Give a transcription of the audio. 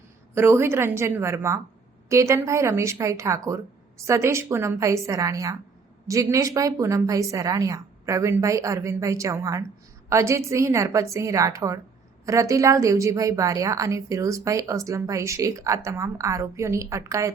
રોહિત રંજન વર્મા, કેતનભાઈ રમેશભાઈ ઠાકોર, સતીશ પૂનમભાઈ સરાણિયા, જિગ્નેશભાઈ પૂનમભાઈ સરાણિયા, પ્રવીણભાઈ અરવિંદભાઈ ચૌહાણ, અજીતસિંહ નરપતસિંહ રાઠોડ, રતિલાલ દેવજીભાઈ બારિયા અને ફિરોઝભાઈ અસલમભાઈ શેખ, આ તમામ આરોપીઓની અટકાયત.